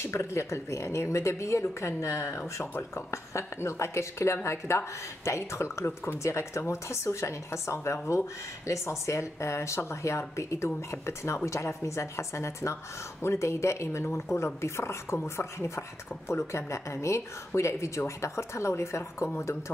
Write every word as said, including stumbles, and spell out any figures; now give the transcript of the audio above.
يبرد لي قلبي، يعني ماذا بيا لو كان واش نقول لكم نلقى كاش كلام هكذا تاع يدخل قلوبكم directement، تحسوا واش راني نحس envers vous. L'essentiel ان شاء الله يا ربي يدوم محبتنا ويجعلها في ميزان حسناتنا، وندعي دائما ونقول ربي يفرحكم ويفرحني فرحتكم، قولوا كاملة امين. وإلى فيديو واحد آخر، تهلاو لي في روحكم ودمتم.